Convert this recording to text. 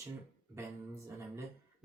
İçin beğeniniz önemli.